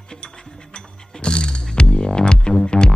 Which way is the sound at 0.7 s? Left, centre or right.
Left.